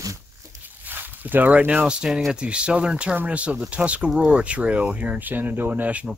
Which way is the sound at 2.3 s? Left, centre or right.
Centre.